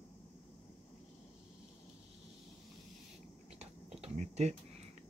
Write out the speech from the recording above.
ピタッと止めて、